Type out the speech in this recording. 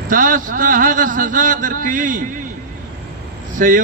تاسو ته هغه سزا درکوي.